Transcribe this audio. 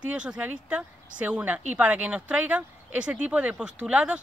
Socialista se unan y para que nos traigan ese tipo de postulados.